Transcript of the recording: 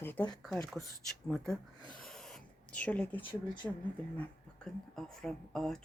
Kargosu çıkmadı. Şöyle geçebileceğim mi bilmem. Bakın Afram ağaç.